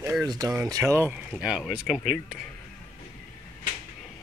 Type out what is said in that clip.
There's Donatello. Now it's complete.